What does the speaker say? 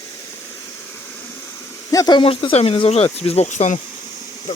Ні, то ви можете самі не заважати, собі збоку стану.